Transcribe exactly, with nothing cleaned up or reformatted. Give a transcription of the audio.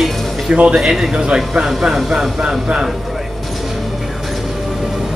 If you hold it in, it goes like bam, bam, bam, bam, bam.